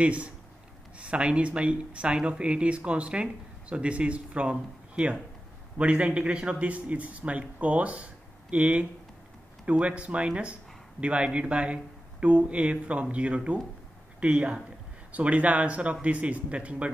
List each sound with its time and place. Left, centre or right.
0.0 s speech: right